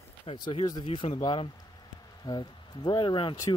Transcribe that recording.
All right, so here's the view from the bottom. Right around 2.